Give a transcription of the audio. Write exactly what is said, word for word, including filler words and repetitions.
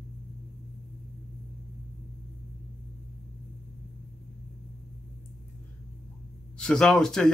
Since I always tell you.